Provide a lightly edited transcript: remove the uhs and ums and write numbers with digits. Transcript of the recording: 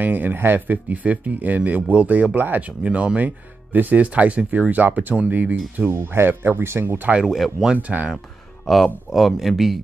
And have 50-50, and will they oblige him? You know what I mean? This is Tyson Fury's opportunity to have every single title at one time, and be